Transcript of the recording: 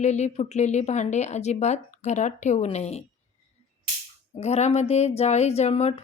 फुटलेली भांडे अजिबात घरात ठेवू नये. घरामध्ये जाळी जळमट.